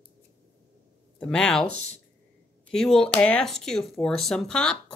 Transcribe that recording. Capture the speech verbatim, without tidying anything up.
The mouse, he will ask you for some popcorn.